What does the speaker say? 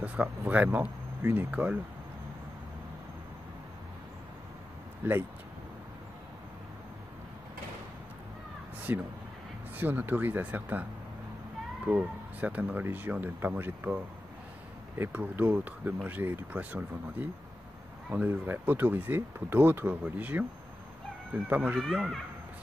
Ça sera vraiment une école laïque. Sinon, si on autorise à certains, pour certaines religions, de ne pas manger de porc, et pour d'autres de manger du poisson le vendredi, on devrait autoriser pour d'autres religions de ne pas manger de viande.